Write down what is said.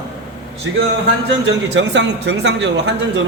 지금 한전전기 정상적으로 한전전.